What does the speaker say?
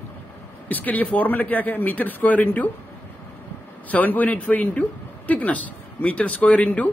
इसके लिए फॉर्मूला क्या है? Metre square into 7.85 into thickness, metre square into.